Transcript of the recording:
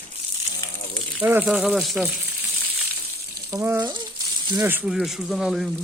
Evet arkadaşlar. Ama güneş vuruyor. Şuradan alayım.